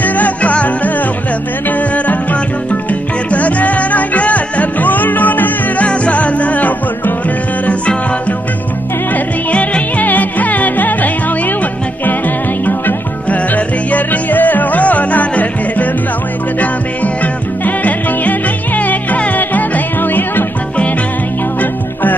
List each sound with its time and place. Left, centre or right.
0.0 s music: left
2.7 s music: left
5.9 s music: left
9.1 s music: left
12.6 s music: left
17.0 s music: left